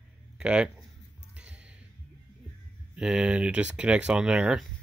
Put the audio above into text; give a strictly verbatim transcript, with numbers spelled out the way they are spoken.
Okay. And it just connects on there.